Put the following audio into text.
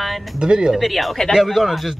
The video. The video. Okay, that's what I Yeah, we're gonna just